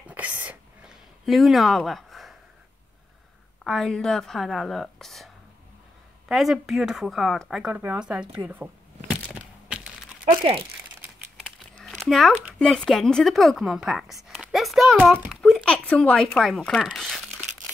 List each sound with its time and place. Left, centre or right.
0.1 s whispering: right
0.8 s a sound: centre
3.6 s speech: centre
7.6 s speech: right
9.1 s crushing: centre
12.0 s a child's voice: centre
15.6 s speech: centre